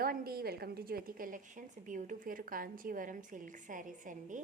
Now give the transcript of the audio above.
Hello అండి, welcome to Jyothi Collections. Beautiful Kanchivaram silk sarees అండి.